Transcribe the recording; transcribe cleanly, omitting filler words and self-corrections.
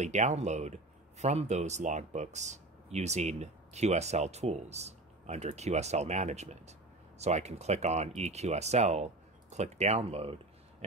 Download from those logbooks using QSL tools under QSL management. So I can click on eQSL, click download,